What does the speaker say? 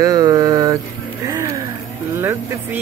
Look. Look the.